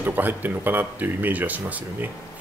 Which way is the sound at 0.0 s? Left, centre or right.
Right.